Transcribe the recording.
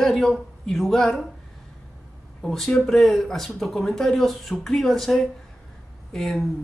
Horario y lugar. Como siempre, acepto comentarios, suscríbanse en